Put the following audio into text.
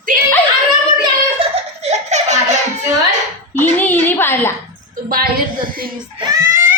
इनी इनी पाडला. तो बाहेर जाते नुसता.